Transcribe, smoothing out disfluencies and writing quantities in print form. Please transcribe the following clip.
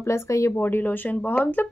Plus का ये body lotion बहुत मतलब।